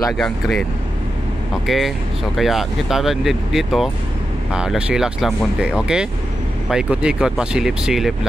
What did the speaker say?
Talagang crane. Okay? So kaya kita rin dito, relax-relax lang konti. Okay? Paikot-ikot, pasilip-silip lang.